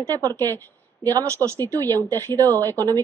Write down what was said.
Porque, digamos, constituye un tejido económico.